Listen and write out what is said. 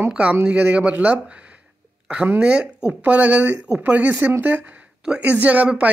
काम नहीं करेगा। मतलब हमने ऊपर, अगर ऊपर की सिमत है तो इस जगह पे।